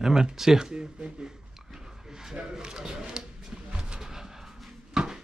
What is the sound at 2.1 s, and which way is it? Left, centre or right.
Speech, centre.